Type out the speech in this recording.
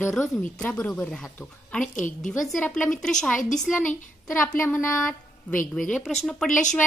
दररोज मित्राबरोबर राहतो आणि एक दिवस जर आपला मित्र शाळेत दिसला नाही तर आपल्या मनात वेगवेगळे प्रश्न पडल्याशिवाय.